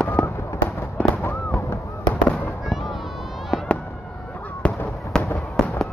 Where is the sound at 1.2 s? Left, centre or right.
Left.